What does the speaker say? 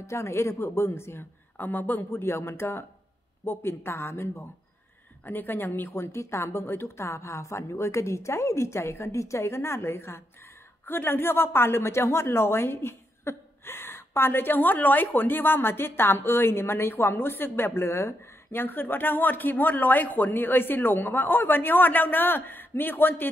จากไหนเอ๊ะเพื่อเบิ่งเสีย เอามาเบิ่งผู้เดียวมันก็บ่เป็นตาแม่นบ่ อันนี้ก็ยังมีคนติดตามเบิ่งเอื้อยตุ๊กตาพาฝันอยู่ เอื้อยก็ดีใจ ดีใจค่ะ ดีใจขนาดเลยค่ะ คือลางเทื่อว่าปานเลยมันจะฮอด 100 ปานเลยจะฮอด 100 คนที่ว่ามาติดตามเอื้อยนี่ มันในความรู้สึกแบบเหลอ ยังคิดว่าถ้าฮอดคลิปฮอด 100 คนนี่ เอื้อยสิลงว่า โอ้ย วันนี้ฮอดแล้วเนอะ มีคนติด